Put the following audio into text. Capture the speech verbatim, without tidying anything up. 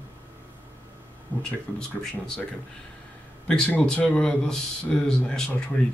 We'll check the description in a second. Big single turbo. This is an S R twenty.